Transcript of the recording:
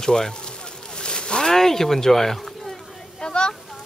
좋아요. 아이, 기분 좋아요. 여보.